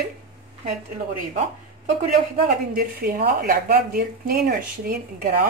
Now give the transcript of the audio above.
هاد الغريبة. فكل وحده غادي ندير فيها العبار ديال 22 غرام.